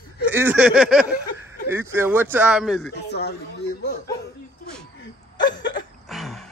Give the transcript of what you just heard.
He said, what time is it? It's time to give up.